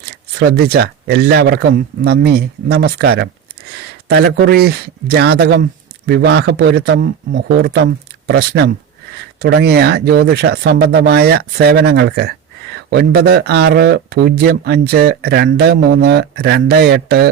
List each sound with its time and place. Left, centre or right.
0.3 s speech: right